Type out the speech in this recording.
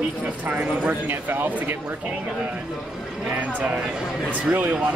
Week of time working at Valve to get working, and it's really a lot.